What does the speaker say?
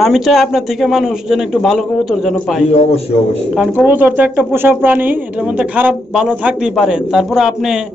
আমি চাই আপনার থেকে মানুষ যেন একটু ভালো কবুতর যেন পায়। অবশ্যই অবশ্যই, কারণ কবুতর তো একটা পোষা প্রাণী, এটার মধ্যে খারাপ ভালো থাকতেই পারে। তারপরে আপনি